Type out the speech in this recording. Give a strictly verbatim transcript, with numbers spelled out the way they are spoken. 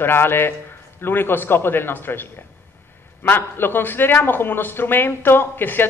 L'unico scopo del nostro agire, ma lo consideriamo come uno strumento che si